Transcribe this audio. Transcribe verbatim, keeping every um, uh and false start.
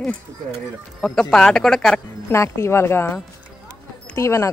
ఒక్క పాట కూడా కరెక్ట్ నాకు తీవాలిగా, తీవ నాకు.